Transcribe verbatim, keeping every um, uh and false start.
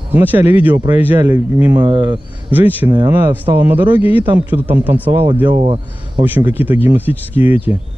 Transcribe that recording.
В начале видео проезжали мимо женщины, она встала на дороге и там что-то там танцевала, делала, в общем, какие-то гимнастические эти.